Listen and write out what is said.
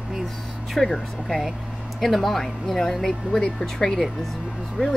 triggers, okay, in the mind, you know, and the way they portrayed it was really.